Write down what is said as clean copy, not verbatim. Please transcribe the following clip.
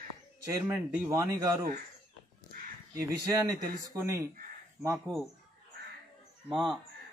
chairman D వాణి గారు ఈ విషయాన్ని తెలుసుకొని మాకు మా